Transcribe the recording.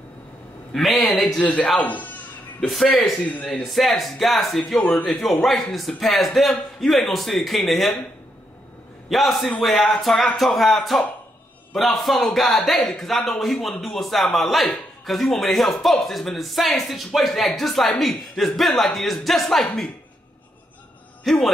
Man, they judge the outward. The Pharisees and the Sadducees, God said, if your righteousness surpass them, you ain't gonna see the kingdom of heaven. Y'all see the way I talk. I talk how I talk. But I follow God daily because I know what he want to do inside my life. Because he want me to help folks that's been in the same situation, act just like me, that's been like this, just like me. He want